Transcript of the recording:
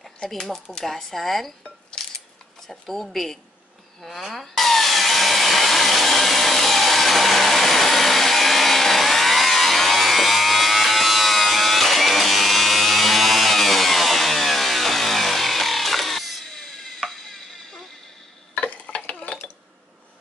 Sabihin mo, hugasan sa tubig.